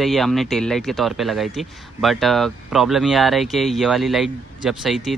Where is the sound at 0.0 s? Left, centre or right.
Centre.